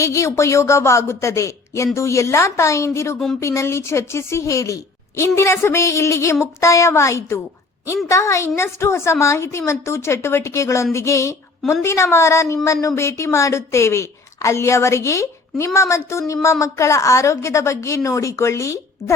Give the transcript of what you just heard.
ಹೇಗೆ ಉಪಯೋಗವಾಗುತ್ತದೆ ಎಂದು ಎಲ್ಲಾ ತಾಯಂದಿರು ಗುಂಪಿನಲ್ಲಿ ಚರ್ಚಿಸಿ ಹೇಳಿ. ಇಂದಿನ ಸಭೆ ಇಲ್ಲಿಗೆ ಮುಕ್ತಾಯವಾಯಿತು. ಇಂತಹ ಇನ್ನಷ್ಟು ಹೊಸ ಮಾಹಿತಿ ಮತ್ತು ಚಟುವಟಿಕೆಗಳೊಂದಿಗೆ ಮುಂದಿನ ವಾರ ನಿಮ್ಮನ್ನು ಭೇಟಿ ಮಾಡುತ್ತೇವೆ. ಅಲ್ಲಿಯವರೆಗೆ ನಿಮ್ಮ ಮತ್ತು ನಿಮ್ಮ ಮಕ್ಕಳ ಆರೋಗ್ಯದ ಬಗ್ಗೆ ನೋಡಿಕೊಳ್ಳಿ.